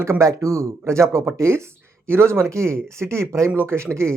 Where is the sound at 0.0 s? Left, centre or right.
Right.